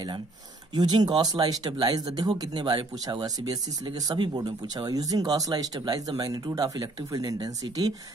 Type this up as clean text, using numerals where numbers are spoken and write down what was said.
Using Gauss law establish the, देखो कितने बारे पूछा हुआ, सीबीएसई से लेकर सभी बोर्ड में पूछा हुआ। Using Gauss law establish the magnitude of electric field intensity।